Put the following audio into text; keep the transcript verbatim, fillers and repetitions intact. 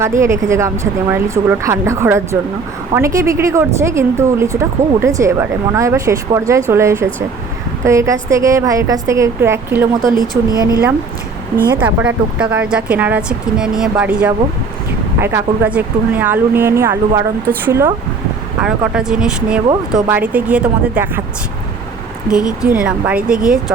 দিয়ে রেখেছে গামছা দিয়ে, মানে লিচুগুলো ঠান্ডা করার জন্য। অনেকেই বিক্রি করছে, কিন্তু লিচুটা খুব উঠেছে এবারে, মনে হয় এবার শেষ পর্যায়ে চলে এসেছে। তো এর কাছ থেকে, ভাইয়ের কাছ থেকে একটু এক কিলো মতো লিচু নিয়ে নিলাম। নিয়ে তারপরে টুকটাক আর যা কেনার আছে কিনে নিয়ে বাড়ি যাব। আর কাকুর কাছে একটুখানি আলু নিয়ে নিই, আলু বাড়ন্ত ছিল, আরও কটা জিনিস নেব। তো বাড়িতে গিয়ে তোমাদের দেখাচ্ছি গিয়ে কী কিনলাম বাড়িতে গিয়ে।